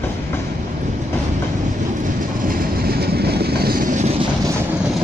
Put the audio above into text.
(no speech)